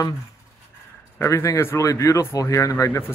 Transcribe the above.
Everything is really beautiful here in the